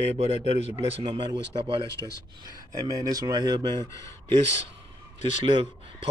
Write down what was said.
But that is a blessing no matter what. Stop all that stress. Hey man, this one right here, man. This little